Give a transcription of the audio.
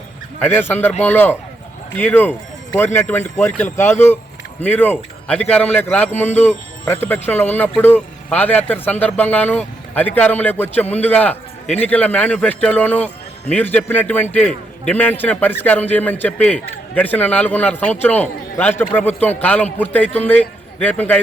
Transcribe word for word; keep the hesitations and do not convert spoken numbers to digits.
అదే సందర్భంలో మీరు కోరినటువంటి కోరికలు కాదు. మీరు అధికారంలోకి రాకముందు ప్రతిపక్షంలో ఉన్నప్పుడు పాదయాత్ర సందర్భంగాను, అధికారంలోకి వచ్చే ముందుగా ఎన్నికల మేనిఫెస్టోలోను మీరు చెప్పినటువంటి డిమాండ్స్ని పరిష్కారం చేయమని చెప్పి గడిచిన నాలుగున్నర సంవత్సరం రాష్ట్ర ప్రభుత్వం కాలం పూర్తవుతుంది. రేపు ఇంకా.